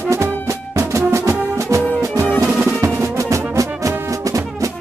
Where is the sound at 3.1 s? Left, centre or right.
Right.